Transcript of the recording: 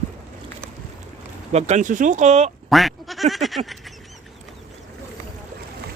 Huwag kang susuko.